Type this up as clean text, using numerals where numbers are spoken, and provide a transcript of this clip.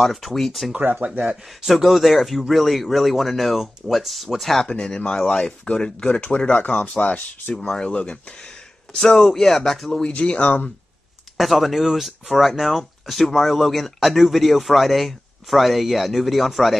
Of tweets and crap like that. So go there if you really, really want to know what's happening in my life. Go to twitter.com/supermariologan. So yeah, back to Luigi. That's all the news for right now. Super Mario Logan, a new video Friday. Friday, yeah, new video on Friday.